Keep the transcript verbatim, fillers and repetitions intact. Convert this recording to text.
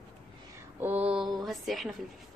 وهسي إحنا في.